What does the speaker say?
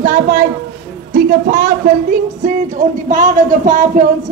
Dabei die Gefahr von links sieht und die wahre Gefahr für unsere.